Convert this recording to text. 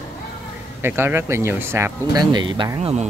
Đây có rất là nhiều sạp cũng đã nghỉ bán rồi mọi.